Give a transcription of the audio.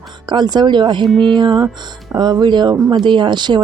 कालचा व्हिडिओ आहे. मी व्हिडिओमध्ये या शेवट.